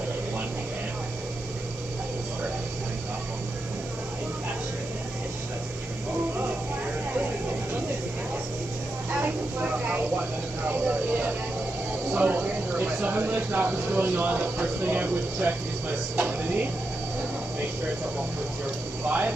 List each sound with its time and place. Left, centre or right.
9.6 s vehicle: right
12.1 s a sound: right
19.0 s speech: right